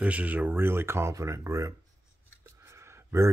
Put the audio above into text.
This is a really confident grip. Very